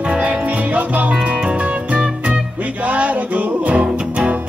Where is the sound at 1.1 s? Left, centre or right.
Right.